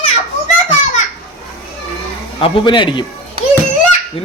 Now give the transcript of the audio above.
അപ്പൂപ്പനെ അടിക്കും.